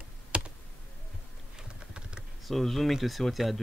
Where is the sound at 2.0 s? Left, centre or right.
Right.